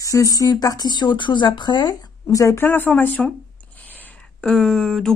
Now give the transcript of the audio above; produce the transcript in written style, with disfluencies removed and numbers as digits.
Je suis partie sur autre chose après. Vous avez plein d'informations. Donc,